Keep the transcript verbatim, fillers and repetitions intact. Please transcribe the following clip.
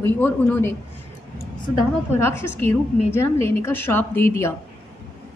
गई और उन्होंने सुदामा को राक्षस के रूप में जन्म लेने का श्राप दे दिया।